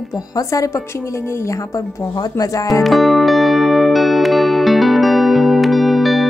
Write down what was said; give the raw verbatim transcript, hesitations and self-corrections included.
बहुत सारे पक्षी मिलेंगे। यहाँ पर बहुत मज़ा आया था।